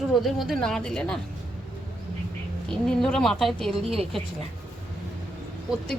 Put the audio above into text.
রোদের মধ্যে না দিলে না, 3 দিন ধরে মাথায় তেল দিয়ে রেখেছিলাম। প্রত্যেক।